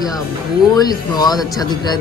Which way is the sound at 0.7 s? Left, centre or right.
Centre.